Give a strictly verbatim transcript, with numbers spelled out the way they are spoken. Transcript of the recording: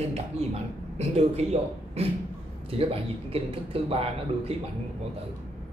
Nên tập cái gì mạnh, đưa khí vô. Thì cái bài dịch kinh thức thứ ba nó đưa khí mạnh bao tử.